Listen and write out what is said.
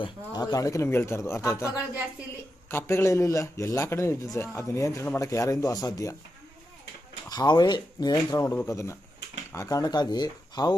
ಆ ಕಾರಣಕ್ಕೆ ನಿಮ್ಗೆ ಹೇಳ್ತಾ ಇರೋದು, ಅರ್ಥ ಆಯ್ತಾ? ಕಪ್ಪಗಳು ಜಾಸ್ತಿ ಇಲ್ಲಿ. ಕಪ್ಪೆಗಳೆಲ್ಲಿಲ್ಲ, ಎಲ್ಲ ಕಡೆ ಇದ್ದಿದೆ. ಅದು ನಿಯಂತ್ರಣ ಮಾಡೋಕ್ಕೆ ಯಾರಿಂದ ಅಸಾಧ್ಯ. ಹಾವೇ ನಿಯಂತ್ರಣ ಮಾಡ್ಬೇಕು ಅದನ್ನು. ಆ ಕಾರಣಕ್ಕಾಗಿ ಹಾವು.